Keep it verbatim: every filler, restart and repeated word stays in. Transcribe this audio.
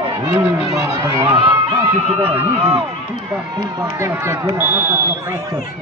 Lima belas. Masih saudara Yudi timbang-timbang bola sebelah angkat lepaskan.